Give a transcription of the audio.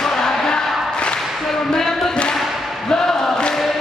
What I got. So remember that love.